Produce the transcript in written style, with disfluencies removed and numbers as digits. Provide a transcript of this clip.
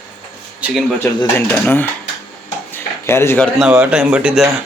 Chicken పచ్చడితో తింటాను. Carriage కడుతున్నావా? Time పట్టిద్దా?